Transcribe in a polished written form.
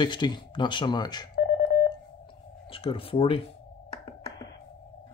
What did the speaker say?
60, not so much. Let's go to 40.